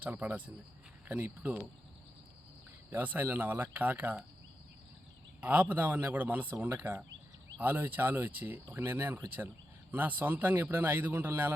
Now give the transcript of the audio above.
కష్టాలు పడాల్సిందే. కానీ ఇప్పుడు వ్యవసాయంలో నా వల్ల కాక ఆపుదామన్నా కూడా మనసు ఉండక ఆలోచించి ఆలోచించి ఒక నిర్ణయానికి వచ్చాను. నా సొంతంగా ఎప్పుడైనా 5 గుంటల నేల.